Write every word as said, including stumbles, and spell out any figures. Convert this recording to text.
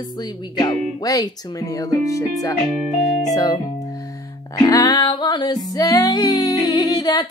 We got way too many of those shits out. So I wanna say that.